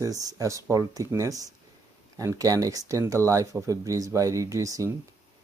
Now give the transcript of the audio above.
Asphalt thickness and can extend the life of a bridge by reducing.